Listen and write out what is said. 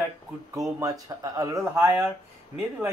Could go much a little higher, maybe like.